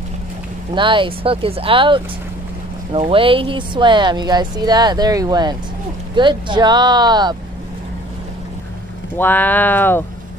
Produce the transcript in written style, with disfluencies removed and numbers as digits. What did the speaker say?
Nice. Hook is out. And away he swam. You guys see that? There he went. Good job. Wow.